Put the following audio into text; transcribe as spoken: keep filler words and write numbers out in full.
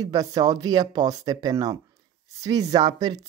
Se odvija postepeno. Svi zaperci.